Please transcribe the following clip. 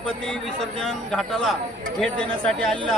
गणपती विसर्जन घाटाला भेट देण्यासाठी आलेला.